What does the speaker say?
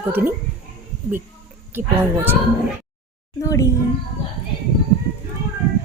ಮಾಡ್ಕೋತೀನಿ. Keep on watching. ನೋಡಿ.